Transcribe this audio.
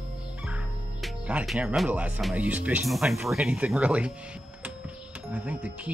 God, I can't remember the last time I used fishing line for anything, really. I think the key